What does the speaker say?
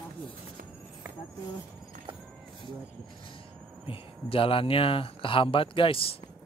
Nih, jalannya kehambat guys.